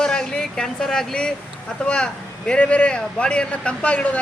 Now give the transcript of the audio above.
ಆಗಲಿ, ಕ್ಯಾನ್ಸರ್ ಆಗಲಿ ಅಥವಾ ಬೇರೆ ಬೇರೆ ಬಾಡಿಯನ್ನು ತಂಪಾಗಿಡೋದಾಗಲಿ.